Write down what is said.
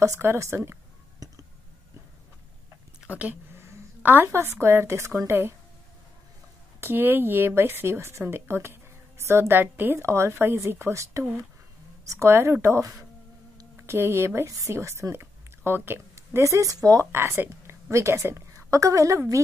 Square వస్తుంది. Okay, alpha square తీసుకుంటే KA by C వస్తుంది. Okay, so that is alpha is equals to square root of Ka by C వస్తుంది. Okay, this is for acid, weak acid. ఒకవేళ week